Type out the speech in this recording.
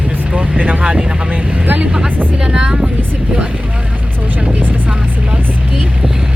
Diyos ko, tinanghali na kami. Galing pa kasi sila ng munisipyo at kumuha ng social case kasama si Lotsky.